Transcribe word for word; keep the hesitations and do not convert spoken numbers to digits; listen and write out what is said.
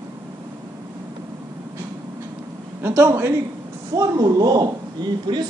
Então, ele formulou, e por isso